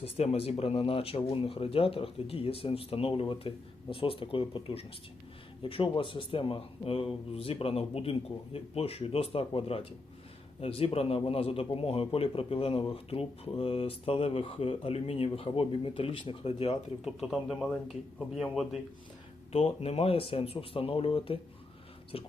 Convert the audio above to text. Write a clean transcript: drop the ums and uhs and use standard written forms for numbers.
Система зібрана на чавунних радіаторах, тоді є сенс встановлювати насос такої потужності. Якщо у вас система зібрана в будинку площею до 100 квадратів, зібрана вона за допомогою поліпропіленових труб, сталевих, алюмінієвих або біметалічних радіаторів, тобто там, де маленький об'єм води, то немає сенсу встановлювати.